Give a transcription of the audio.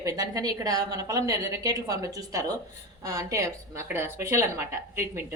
దానికని ఇక్కడ మన పొలం దగ్గర కేటల్ ఫామ్లో చూస్తారు, అంటే అక్కడ స్పెషల్ అనమాట ట్రీట్మెంట్.